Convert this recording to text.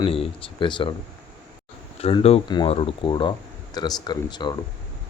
అని చెప్పేశాడు. రెండవ కుమారుడు కూడా తిరస్కరించాడు.